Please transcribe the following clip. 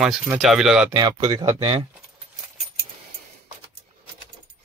इसमें चाबी लगाते हैं, आपको दिखाते हैं।